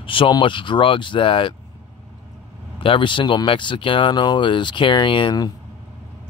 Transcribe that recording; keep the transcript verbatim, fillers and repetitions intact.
So much drugs that every single Mexicano is carrying.